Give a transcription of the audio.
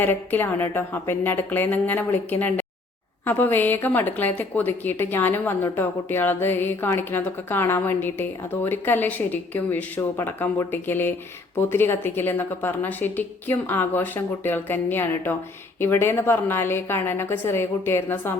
തിരക്കിലാണ് കേട്ടോ. അപ്പം എന്നെ അടുക്കളയിൽ നിന്ന് ഇങ്ങനെ വിളിക്കുന്നുണ്ട്. അപ്പോൾ വേഗം അടുക്കളയത്തൊക്കെ ഒതുക്കിയിട്ട് ഞാനും വന്നു കേട്ടോ. കുട്ടികളത് ഈ കാണിക്കുന്നതൊക്കെ കാണാൻ വേണ്ടിയിട്ട്. അത് ഒരുക്കല്ലേ ശരിക്കും വിഷു, പടക്കം പൊട്ടിക്കൽ, പൂത്തിരി കത്തിക്കൽ എന്നൊക്കെ പറഞ്ഞാൽ ശരിക്കും ആഘോഷം കുട്ടികൾക്ക് തന്നെയാണ് കേട്ടോ. ഇവിടെയെന്ന് പറഞ്ഞാൽ കാണാനൊക്കെ ചെറിയ കുട്ടിയായിരുന്ന.